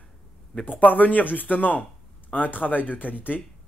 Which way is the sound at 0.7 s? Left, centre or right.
Left.